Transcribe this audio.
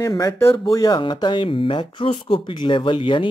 མེ་ཊར་བོ་ཡ་ང་ཏང་མེ་ཀྲོ་སི་ཀོ་པིག་ལེ་ཝེལ་ཡ་ནི་